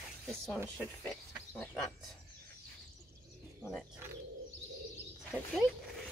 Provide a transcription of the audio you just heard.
This one should fit like that on it, hopefully.